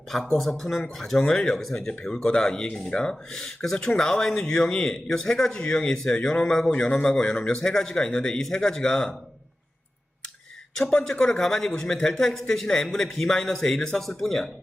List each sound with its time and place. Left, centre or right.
0.1 s a man's voice: centre
1.9 s a man's voice: left
10.8 s a man's voice: centre